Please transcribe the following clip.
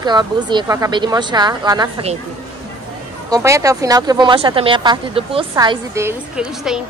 Aquela blusinha que eu acabei de mostrar lá na frente. Acompanhe até o final que eu vou mostrar também a parte do plus size deles, que eles têm.